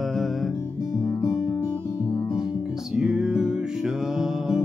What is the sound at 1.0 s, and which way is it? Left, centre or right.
Music, left.